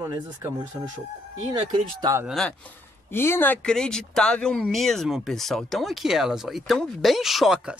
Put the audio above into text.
Japonesas Camurça no Choco. Inacreditável, né? Inacreditável mesmo, pessoal. Então aqui elas, ó, e tão bem chocas.